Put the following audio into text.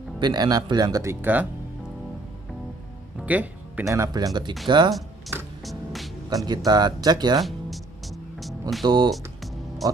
Pin enable yang ketiga. Oke, pin enable yang ketiga akan kita cek ya. Untuk